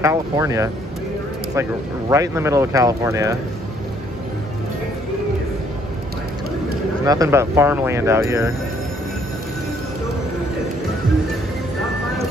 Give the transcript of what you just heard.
California. It's like right in the middle of California. There's nothing but farmland out here.